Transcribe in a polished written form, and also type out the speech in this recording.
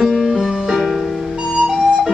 (no speech)